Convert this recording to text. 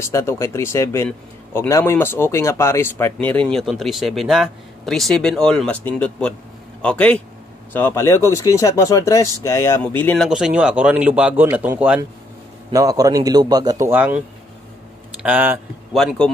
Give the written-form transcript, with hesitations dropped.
Na to kay 37. Og namoy mas okay nga pares, partnerin niyo tong 37 ha. 37 all mas nindot pod. Okay? So paliw ko screenshot mga swertres, kaya mobilin lang ko sa inyo, ako ra ning lubagon atong kuan. No, ako ra ning gilubag ato ang 1,